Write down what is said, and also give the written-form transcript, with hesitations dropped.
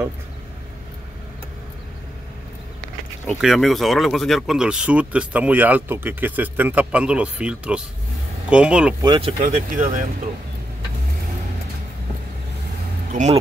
Ok, amigos, ahora les voy a enseñar cuando el soot está muy alto, que se estén tapando los filtros. ¿Cómo lo puede checar de aquí de adentro? ¿Cómo lo